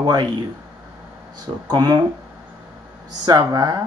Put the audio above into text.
Are you? So comment ça va?